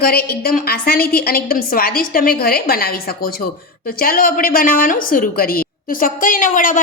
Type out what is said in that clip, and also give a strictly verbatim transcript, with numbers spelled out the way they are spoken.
ઘરે એકદમ આસાનીથી અને એકદમ સ્વાદિષ્ટ તમે ઘરે બનાવી શકો છો. તો ચાલો આપણે બનાવવાનું શરૂ કરીએ. તો શક્કરીના વડા.